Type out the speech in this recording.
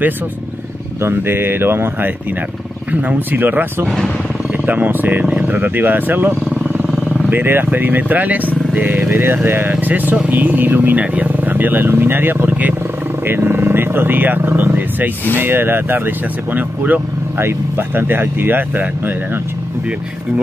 Pesos, donde lo vamos a destinar a un cielorraso. Estamos en tratativa de hacerlo. Veredas perimetrales, de veredas de acceso y luminaria. Cambiar la luminaria porque en estos días donde 6:30 de la tarde ya se pone oscuro, hay bastantes actividades hasta las 9 de la noche. Bien.